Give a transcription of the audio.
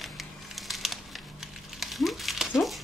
So.